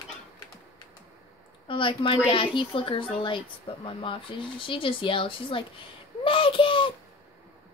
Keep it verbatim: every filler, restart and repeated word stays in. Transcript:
Like my dad, he flickers the lights, but my mom, she, she just yells. She's like, Megan!